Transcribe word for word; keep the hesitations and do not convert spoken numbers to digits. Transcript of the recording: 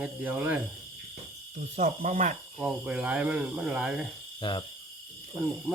ม็ดเดียวเลย ตัวสอบมาก เว้าไปหลายมันมันหลายเลย ครับ มัน